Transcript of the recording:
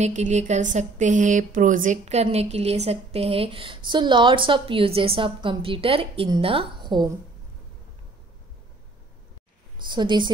के लिए कर सकते हैं, प्रोजेक्ट करने के लिए सकते हैं। So lots of uses of computer in the home. So this.